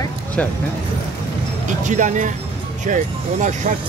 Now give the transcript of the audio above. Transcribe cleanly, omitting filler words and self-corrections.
Şart, he? İki tane şey, ona şart.